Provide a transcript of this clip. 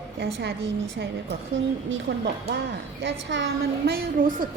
ยาชาดีมีชัยไปกว่าครึ่ง มีคนบอกว่ายาชามันไม่รู้สึก